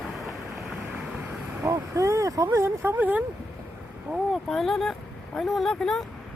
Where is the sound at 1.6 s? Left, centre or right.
Right.